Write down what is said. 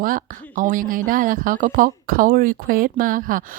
ว่าเอายังไงได้ล่ะคะก็เพราะเขา request มาค่ะ